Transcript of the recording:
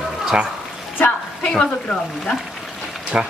자, 자, 팽이버섯 들어갑니다. 자.